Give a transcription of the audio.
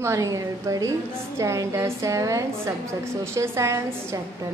Morning everybody. Standard 7, subject Social Science, chapter